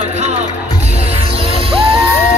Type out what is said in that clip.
Come.